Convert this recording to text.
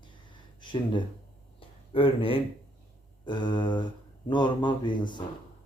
Şimdi örneğin normal bir insan.